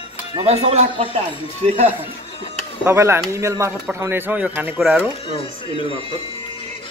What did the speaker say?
नभए सबैलाई कट्टा हालिदिन्छु। तपाईँलाई हामी इमेल मार्फत पठाउनेछौँ यो खानेकुराहरू। इमेल मार्फत।